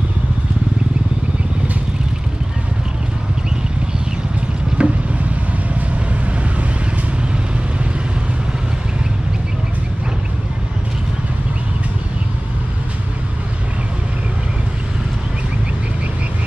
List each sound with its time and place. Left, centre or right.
4.8 s vehicle: right